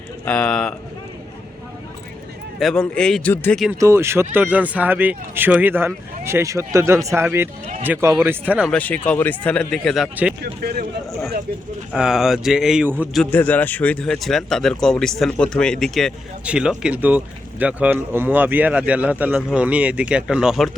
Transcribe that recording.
এবং এই যুদ্ধে কিন্তু 70 জন সাহাবী শহীদ হন। সেই 70 জন সাহাবীর যে কবরস্থান, আমরা সেই কবরস্থানের দিকে যাচ্ছি। যে এই উহুদ যুদ্ধে যারা শহীদ হয়েছিলেন তাদের কবরস্থান প্রথমে এদিকে ছিল, কিন্তু যখন মুয়াবিয়া রাদিয়াল্লাহু তাআলা উনি এদিকে একটা নহর।